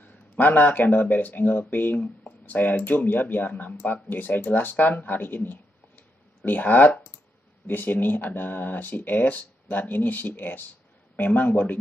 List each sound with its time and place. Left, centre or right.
0.0 s speech: left